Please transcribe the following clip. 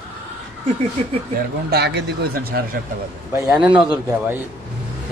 1.5 ঘন্টা আগে দিয়ে কইছেন 7:30 বাজে। ভাই এনে নজর কে ভাই?